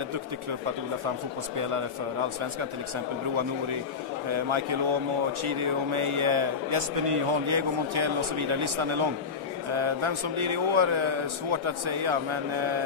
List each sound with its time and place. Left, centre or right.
1.6 s a man's voice: right
3.3 s a man's voice: right